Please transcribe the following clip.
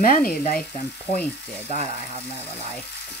Many like them pointy, that I have never liked.